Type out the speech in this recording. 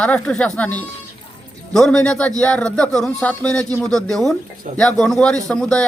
महाराष्ट्र शासनाने 2 महिन्याचा GR रद्द करून 7 महिन्याची मुदत देऊन या गोंडगोवारी समुदाय.